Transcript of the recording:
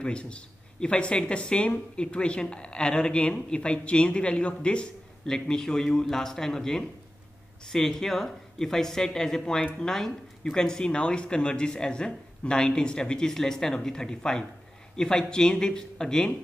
Iterations. If I set the same iteration error again, if I change the value of this, let me show you last time again. Say here, if I set as a 0.9, you can see now it converges as a 19 step, which is less than of the 35. If I change this again,